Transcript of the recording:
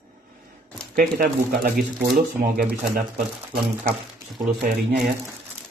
Oke, kita buka lagi 10, semoga bisa dapat lengkap 10 serinya ya.